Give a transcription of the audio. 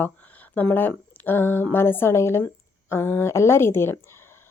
നമ്മുടെ മനസ്സാണെങ്കിലും എല്ലാ രീതിയിലും.